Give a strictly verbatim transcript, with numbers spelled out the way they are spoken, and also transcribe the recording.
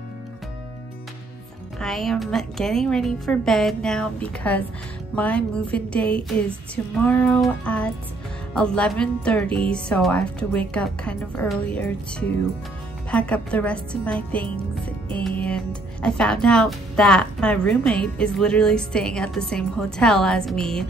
I am getting ready for bed now because my move-in date is tomorrow at eleven thirty, so I have to wake up kind of earlier to pack up the rest of my things. And I found out that my roommate is literally staying at the same hotel as me.